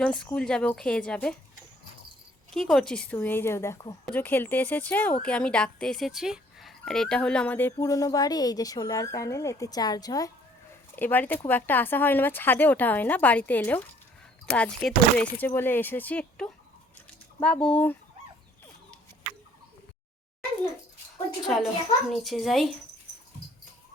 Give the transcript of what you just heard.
School যাবে, ও খেয়ে যাবে। কি করছিস তুই? এই যে দেখো, ও খেলতে এসেছে, ওকে আমি ডাকতে এসেছি। আর এটা হলো আমাদের পুরনো বাড়ি, এই যে সোলার প্যানেল, এতে চার্জ হয়। এ বাড়িতে খুব একটা আসা হয় না বা ছাদে ওঠা হয় না বাড়িতে এলেও। তো আজকে তোজো এসেছে বলে এসেছি একটু। বাবু চলো নিচে যাই।